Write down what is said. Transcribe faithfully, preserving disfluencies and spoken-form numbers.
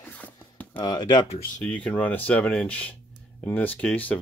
uh, adapters. So you can run a seven inch. In this case, I've